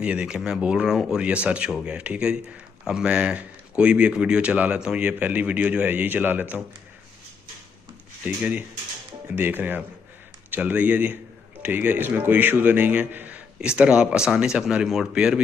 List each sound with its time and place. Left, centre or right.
0.0 s a man's voice: centre
5.0 s a man's voice: right
8.2 s a man's voice: right
13.6 s speech: centre